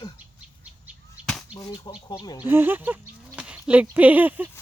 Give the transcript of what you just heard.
บ่มีความคมอย่างเลย เหล็กเป